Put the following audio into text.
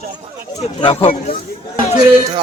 দেখো।